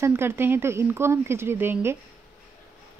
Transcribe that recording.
पसंद करते हैं, तो इनको हम खिचड़ी देंगे।